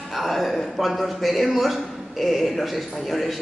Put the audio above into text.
Kuando esperemos, los espanyoles